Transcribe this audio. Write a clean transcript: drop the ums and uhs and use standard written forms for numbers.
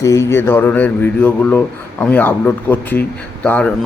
এই যে ধরনের ভিডিওগুলো আমি আপলোড করছি তার।